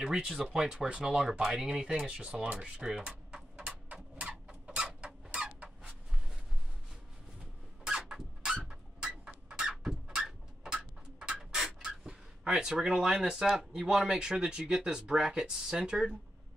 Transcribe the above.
It reaches a point where it's no longer biting anything, it's just a longer screw. All right, so we're going to line this up. You want to make sure that you get this bracket centered.